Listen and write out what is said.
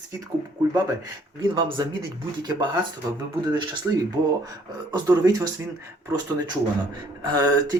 Цвіт кульбаби, він вам замінить будь-яке багатство, ви будете щасливі, бо оздоровить вас він просто нечувано.